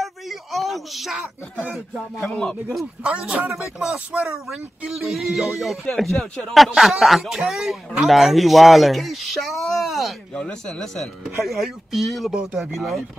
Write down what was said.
Very old shot. Come up. Are you trying to make my sweater wrinkly? Yo, chill, chill, chill. Don't. Nah, he wildin'. Shot. Yo, listen, listen. How you feel about that, B-Love?